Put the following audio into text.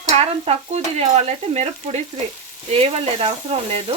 కారం తక్కువ తినే వాళ్ళైతే మిరప్పొడి వేయలేదు, అవసరం లేదు.